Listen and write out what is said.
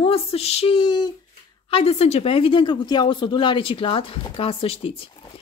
Și haideți să începem. Evident că cutia o să o duc la reciclat, ca să știți.